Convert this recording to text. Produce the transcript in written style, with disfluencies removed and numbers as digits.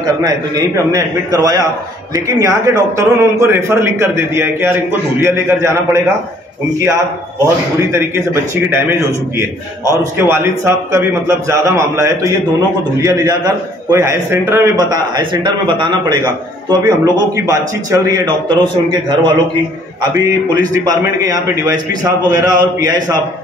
करना है, तो यहीं पे हमने एडमिट करवाया। लेकिन यहाँ के डॉक्टरों ने उनको रेफर लिख कर दे दिया है कि यार इनको धुलिया लेकर जाना पड़ेगा, उनकी आँख बहुत बुरी तरीके से बच्ची की डैमेज हो चुकी है और उसके वालिद साहब का भी मतलब ज़्यादा मामला है, तो ये दोनों को धुलिया ले जाकर कोई हाई सेंटर में बताना पड़ेगा। तो अभी हम लोगों की बातचीत चल रही है डॉक्टरों से, उनके घर वालों की। अभी पुलिस डिपार्टमेंट के यहाँ पे DYSP साहब वगैरह और PI साहब।